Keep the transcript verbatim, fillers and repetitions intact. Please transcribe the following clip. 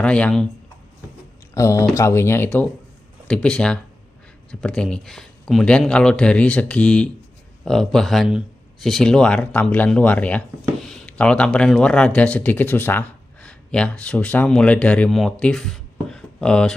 Yang eh, K W-nya itu tipis ya, seperti ini. Kemudian kalau dari segi eh, bahan sisi luar, tampilan luar ya. Kalau tampilan luar rada sedikit susah ya, susah mulai dari motif eh,